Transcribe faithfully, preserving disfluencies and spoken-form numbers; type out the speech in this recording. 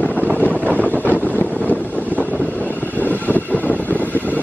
(no speech)